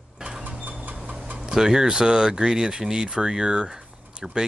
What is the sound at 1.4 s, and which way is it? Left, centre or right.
Speech, centre.